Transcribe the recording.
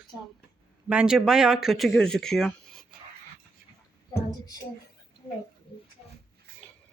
Bence bayağı kötü gözüküyor. Birazcık şey ekleyeceğim.